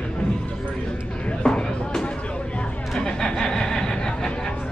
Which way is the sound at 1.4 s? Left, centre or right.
Centre.